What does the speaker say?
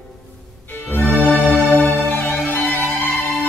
(no speech)